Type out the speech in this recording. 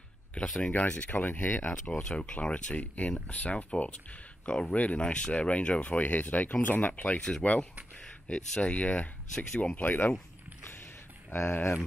Good afternoon guys, it's Colin here at AutoClarity in Southport. Got a really nice Range Rover for you here today. It comes on that plate as well. It's a 61 plate though.